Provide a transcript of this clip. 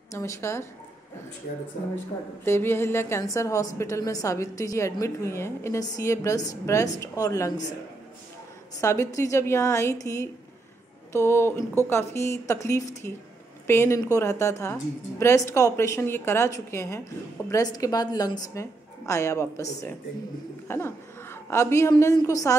नमस्कार। नमस्कार। Devi Ahilya cancer hospital में सावित्री जी एडमिट हुई हैं। इन्हें CA breast और लंग्स है। सावित्री जब यहाँ आई थी तो इनको काफ़ी तकलीफ़ थी, पेन इनको रहता था। ब्रेस्ट का ऑपरेशन ये करा चुके हैं और ब्रेस्ट के बाद लंग्स में आया वापस से, है ना। अभी हमने इनको 7